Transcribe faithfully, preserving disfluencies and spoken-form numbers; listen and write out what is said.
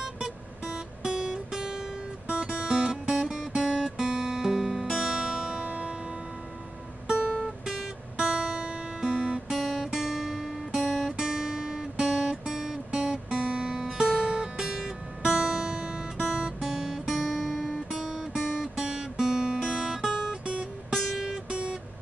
(no speech)